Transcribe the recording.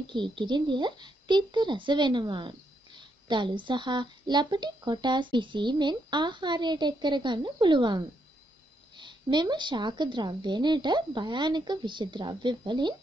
කීකිරිඳිය තිත්ත රස වෙනවා. දළු සහ ලපටි කොටස් පිසීමෙන් ආහාරයට එක් කරගන්න පුළුවන්. මෙම ශාක ද්‍රව්‍යයනට භයානක විෂ ද්‍රව්‍ය වලින්.